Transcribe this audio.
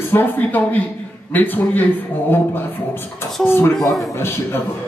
Slow Feet Don't Eat, May 28th on all platforms. Swear to God, the best shit ever.